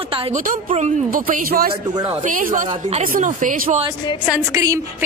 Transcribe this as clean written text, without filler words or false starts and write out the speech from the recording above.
होता है, वो तो face wash, टुकड़ा होता है, फेस वॉश, अरे सुनो, face wash, sunscreen.